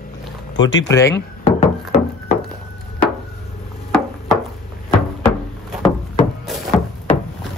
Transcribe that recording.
Bodi breng.